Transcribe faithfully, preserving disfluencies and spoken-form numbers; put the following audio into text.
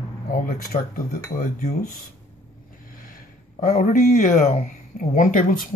I'll extract the uh, juice. I already uh, one tablespoon.